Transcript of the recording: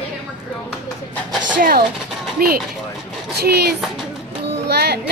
Shell, meat, cheese,